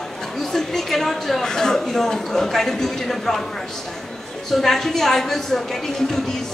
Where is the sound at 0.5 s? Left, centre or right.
Centre.